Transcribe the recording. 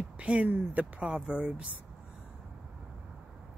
Penned the Proverbs.